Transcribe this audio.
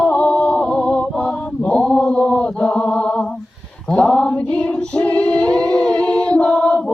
Молода, там дівчина.